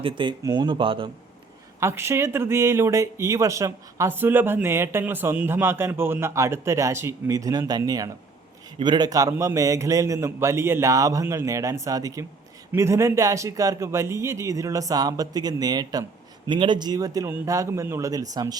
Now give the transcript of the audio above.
ആദ്യത്തെ 3 പാദം. അക്ഷയ തൃതീയയിലൂടെ ഈ വർഷം അസുലഭ നേട്ടങ്ങൾ സ്വന്തമാക്കാൻ പോകുന്ന അടുത്ത രാശി മിഥുനം തന്നെയാണ്. ഇവരുടെ കർമ്മ മേഖലയിൽ നിന്നും വലിയ ലാഭങ്ങൾ നേടാൻ സാധിക്കും. മിഥുനൻ രാശിക്കാർക്ക് വലിയ രീതിയിലുള്ള സാമ്പത്തിക നേട്ടം നിങ്ങളുടെ ജീവിതത്തിൽ ഉണ്ടാകുമെന്നുള്ളതിൽ സംശയം.